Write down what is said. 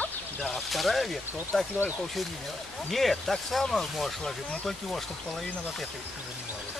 Да, а вторая ветка вот так и посередине. Нет, так само можешь ложить, но только вот, чтобы половина вот этой занимала.